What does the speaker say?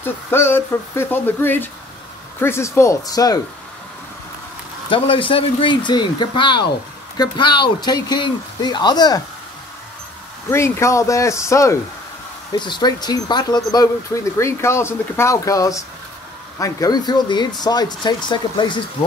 To third from fifth on the grid. Chris is fourth. So 007 green team, Kapow. Kapow taking the other green car there. So it's a straight team battle at the moment between the green cars and the Kapow cars. And going through on the inside to take second place is